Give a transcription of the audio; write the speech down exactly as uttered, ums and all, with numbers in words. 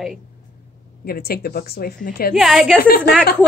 I'm gonna take the books away from the kids. Yeah, I guess it's not quite.